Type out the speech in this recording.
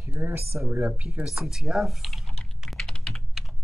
Here, so we're gonna have picoCTF.